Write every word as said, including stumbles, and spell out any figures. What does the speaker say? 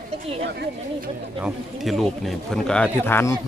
เอาที่รูปนี่เพิ่นก็อธิษฐาน